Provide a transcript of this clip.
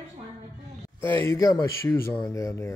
Hey, you got my shoes on down there.